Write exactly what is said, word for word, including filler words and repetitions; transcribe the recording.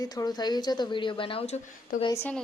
થોડું થયું છે તો વિડીયો બનાવું છું. તો ગાઈસ છે ને.